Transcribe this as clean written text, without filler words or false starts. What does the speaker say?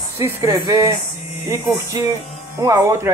Se inscrever e curtir um a outro.